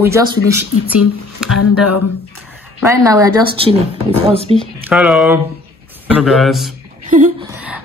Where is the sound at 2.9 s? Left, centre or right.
Centre.